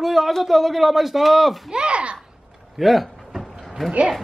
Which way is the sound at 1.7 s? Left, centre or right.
Right.